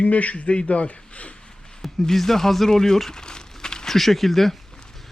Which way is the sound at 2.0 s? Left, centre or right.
Centre.